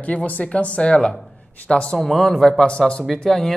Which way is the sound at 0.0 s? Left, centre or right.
Left.